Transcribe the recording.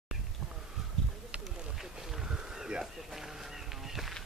I just need a picture of this for Yeah. Instagram and I'll.